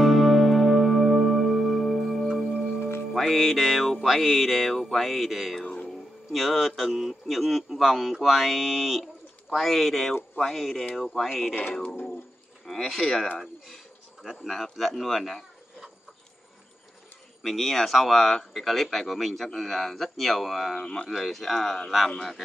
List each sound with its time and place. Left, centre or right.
0.0 s music: centre
5.9 s speech: centre
11.0 s music: centre
12.6 s speech: centre
14.2 s speech: centre
14.5 s music: centre
17.4 s music: centre